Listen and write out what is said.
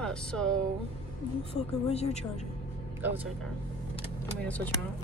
So, Motherfucker, where's your charger? Oh, it's right there. I'm gonna switch out.